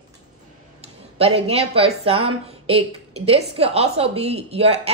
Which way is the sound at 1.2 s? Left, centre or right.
Right.